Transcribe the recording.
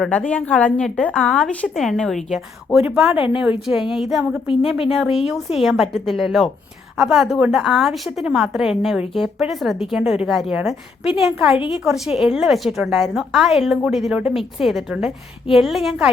അത് ഞാൻ കളഞ്ഞിട്ട് ആവശ്യത്തിന് എണ്ണ ഒഴിക്കുക. ഒരുപാട് എണ്ണ ഒഴിച്ച് കഴിഞ്ഞാൽ ഇത് നമുക്ക് പിന്നെ പിന്നെ റീയൂസ് ചെയ്യാൻ പറ്റത്തില്ലല്ലോ. അപ്പോൾ അതുകൊണ്ട് ആവശ്യത്തിന് മാത്രം എണ്ണ ഒഴിക്കുക. എപ്പോഴും ശ്രദ്ധിക്കേണ്ട ഒരു കാര്യമാണ്. പിന്നെ ഞാൻ കഴുകി കുറച്ച് എള്ള് വെച്ചിട്ടുണ്ടായിരുന്നു. ആ എള്ളും കൂടി ഇതിലോട്ട് മിക്സ് ചെയ്തിട്ടുണ്ട്. എള്ള് ഞാൻ